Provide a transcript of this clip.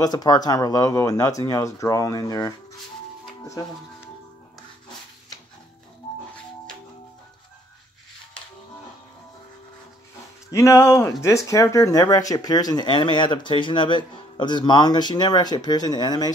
What's the Partimer logo and nothing else drawn in there? You know, this character never actually appears in the anime adaptation of it, of this manga. She never actually appears in the anime.